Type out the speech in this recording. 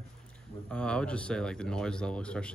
I would just say like the noise level, especially.